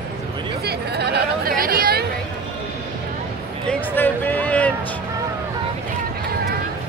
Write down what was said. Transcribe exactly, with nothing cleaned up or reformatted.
Is it a video? Kingston Beach!